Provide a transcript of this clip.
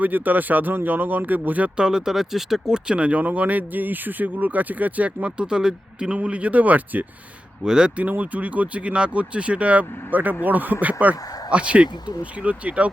যে তারা সাধারণ জনগণকে বোঝার তাহলে তারা চেষ্টা করছে না। জনগণের যে ইস্যু সেগুলোর কাছে কাছে একমাত্র তাহলে তৃণমূলই যেতে পারছে। ওয়েদার তৃণমূল চুরি করছে কি না করছে সেটা একটা বড় ব্যাপার আছে, কিন্তু মুশকিল হচ্ছে এটাও।